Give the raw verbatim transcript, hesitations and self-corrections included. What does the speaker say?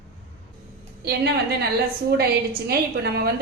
எண்ணெய் வந்து நல்லா சூடாயிடுச்சுங்க. இப்போ நம்ம வந்து